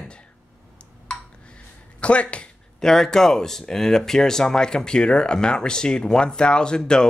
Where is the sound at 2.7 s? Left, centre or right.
Centre.